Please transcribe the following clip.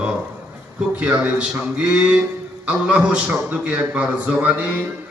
খুব খেয়ালের সঙ্গে আল্লাহ শব্দকে একবার জবানে।